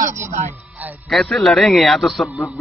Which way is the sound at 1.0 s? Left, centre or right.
Centre.